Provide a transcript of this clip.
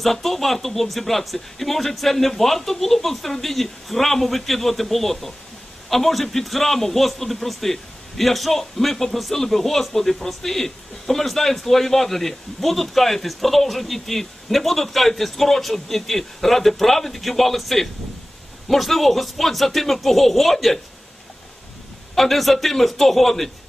За то варто було б зібратися. І може, це не варто було б всередині храму викидувати болото. А може, під храмом: "Господи, прости". І якщо ми попросили би: "Господи, прости", то ми ж знаємо слова Євангелія. Будуть каятись, продовжують дні ті, не будуть каятись, скорочують дні ті ради праведників малих цих. Можливо, Господь за тими, кого гонять, а не за тими, хто гонить.